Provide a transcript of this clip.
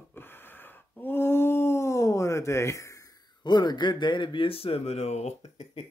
Oh, what a day. What a good day to be a Seminole.